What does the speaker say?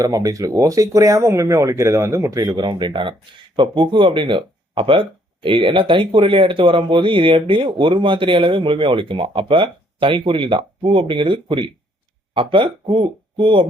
அப்படின்னு சொல்லி ஓசை குறையாம முழுமையா ஒலிக்கிறத வந்து முற்றியலுகரம் அப்படின்ட்டாங்க. இப்ப புகு அப்படின்னு அப்ப என்ன தனிக்குறிலே எடுத்து வரும்போது இது எப்படி ஒரு மாத்திரை அளவே முழுமையா ஒலிக்குமா? அப்ப தனிக்குறில் தான். பூ அப்படிங்கிறது குறி. அப்ப கு கு.